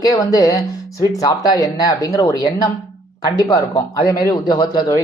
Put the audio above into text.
வந்து ஸ்வீட் சாப்பிட்டா என்ன அப்படிங்கிற ஒரு எண்ணம் கண்டிப்பாக இருக்கும். அதேமாரி உத்தியோகத்தில் தொழில்.